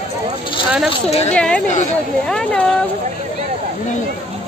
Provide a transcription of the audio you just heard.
आनव सो गया है मेरी गोद में। आनव।